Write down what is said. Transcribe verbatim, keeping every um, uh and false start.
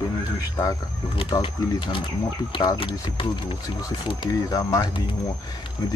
Apenas uma estaca, eu vou estar utilizando uma pitada desse produto. Se você for utilizar mais de uma,